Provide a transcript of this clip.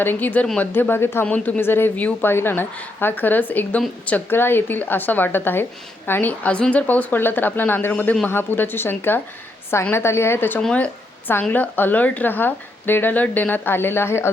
कारण की जर मध्यभागी थांबून तुम्ही जर हे व्ह्यू पाहिला ना, हा खरंच एकदम चक्रा येतील असा वाटत आहे. आणि अजून जर पाऊस पडला तर आपल्या नांदेडमध्ये महापुराची शंका सांगण्यात आली आहे, त्याच्यामुळे चांगलं अलर्ट राहा. रेड अलर्ट देण्यात आलेला आहे.